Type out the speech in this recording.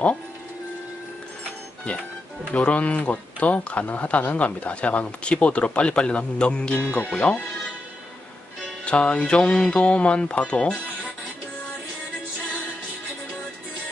예, 요런 것도 가능하다는 겁니다. 제가 방금 키보드로 빨리빨리 넘긴 거고요. 자, 이 정도만 봐도.